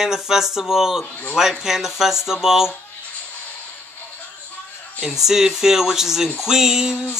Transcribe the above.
Panda Festival, the Light Panda Festival in Citi Field, which is in Queens.